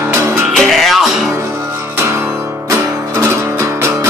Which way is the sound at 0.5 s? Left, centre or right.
Centre.